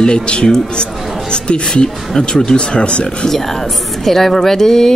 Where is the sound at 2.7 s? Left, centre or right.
Left.